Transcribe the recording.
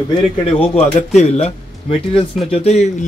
ಬೇರೆ ಕಡೆ ಹೋಗುವ ಅಗತ್ಯವಿಲ್ಲ. ಮೆಟೀರಿಯಲ್ಸ್ನ ಜೊತೆ.